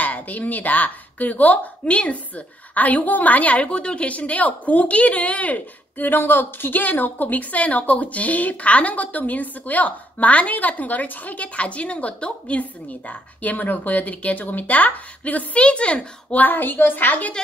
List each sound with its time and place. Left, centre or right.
0.0 s speech: left
16.3 s speech: left